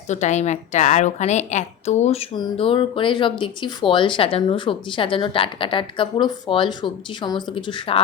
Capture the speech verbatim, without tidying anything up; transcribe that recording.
Time একটা। আর ওখানে এত সুন্দর করে সব দেখছি ফল সাজানো, সবজি সাজানো, টাটকা টাটকা পুরো ফল সবজি সমস্ত কিছু শাক।